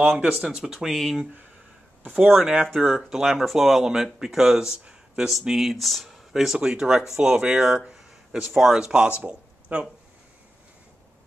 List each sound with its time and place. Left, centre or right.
0.2 s speech: centre
2.0 s speech: centre
9.7 s speech: right